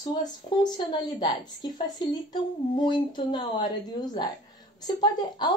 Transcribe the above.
Suas funcionalidades que facilitam muito na hora de usar. Você pode